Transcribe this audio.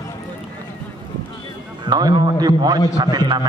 ᱱᱚᱭ ᱦᱚᱸ ᱟᱹᱰᱤ ᱢᱚᱡᱽ ᱜᱟᱛᱮ ᱞᱮᱱᱟ।